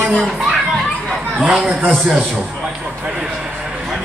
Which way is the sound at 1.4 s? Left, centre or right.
Centre.